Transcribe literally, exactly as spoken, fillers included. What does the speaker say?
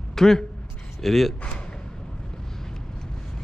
Come here, idiot.